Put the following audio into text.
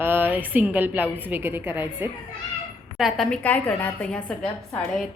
Single blouse वगैरे करायचे. तर आता मी काय करणार, तर ह्या सगळ्या साड्या आहेत.